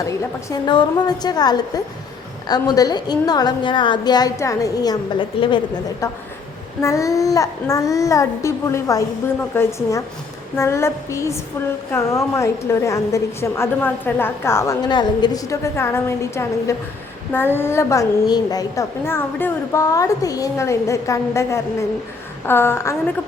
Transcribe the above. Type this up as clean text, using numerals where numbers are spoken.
അറിയില്ല. പക്ഷേ എന്റെ ഓർമ്മ വെച്ച കാലത്ത് മുതൽ ഇന്നോളം ഞാൻ ആദ്യമായിട്ടാണ് ഈ അമ്പലത്തിൽ വരുന്നത് കേട്ടോ. നല്ല നല്ല അടിപൊളി വൈബ് എന്നൊക്കെ വെച്ച് കഴിഞ്ഞാൽ നല്ല പീസ്ഫുൾ കാമായിട്ടുള്ളൊരു അന്തരീക്ഷം. അതുമാത്രമല്ല ആ കാവ് അങ്ങനെ അലങ്കരിച്ചിട്ടൊക്കെ കാണാൻ വേണ്ടിയിട്ടാണെങ്കിലും നല്ല ഭംഗിയുണ്ടായി കേട്ടോ. പിന്നെ അവിടെ ഒരുപാട് തെയ്യങ്ങളുണ്ട്. കണ്ഠകർണൻ അങ്ങനെയൊക്കെ.